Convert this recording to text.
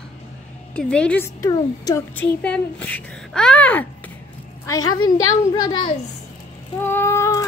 Did they just throw duct tape at me? Ah! I have him down, brothers. Ah!